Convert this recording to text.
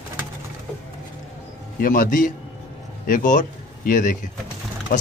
ये मादी है, एक और ये देखें।